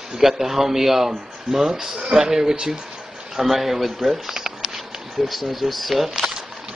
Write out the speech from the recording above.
You got the homie Monks right here with you. I'm right here with Brooks. Brooks knows what's up.